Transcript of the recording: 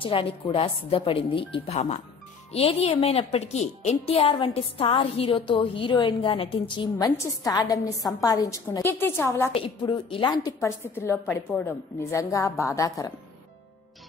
కూడా సిద్ధపడింది ఈ భామ. ఏది ఏమైనప్పటికీ ఎన్టీఆర్ వంటి స్టార్ హీరోతో హీరోయిన్ గా నటించి మంచి స్టార్డమ్ ని సంపాదించుకున్న కీర్తి చావ్లా ఇప్పుడు ఇలాంటి పరిస్థితుల్లో పడిపోవడం నిజంగా బాధాకరం.